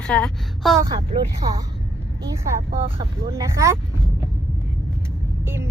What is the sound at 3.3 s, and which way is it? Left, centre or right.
Speech, centre.